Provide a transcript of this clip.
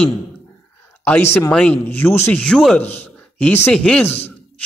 आई से mine, you से yours, ही से his.